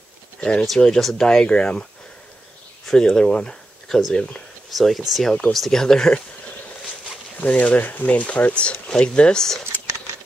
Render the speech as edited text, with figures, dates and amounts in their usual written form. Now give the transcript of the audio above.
And it's really just a diagram for the other one, because we have, so you can see how it goes together. And then the other main parts, like this.